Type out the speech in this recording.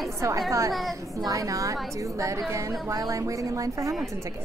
So I thought, why not do Lead again while I'm waiting in line for Hamilton tickets?